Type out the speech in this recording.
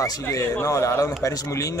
Así que no, la verdad una experiencia muy linda.